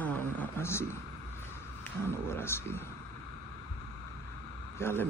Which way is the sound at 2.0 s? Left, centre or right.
Centre.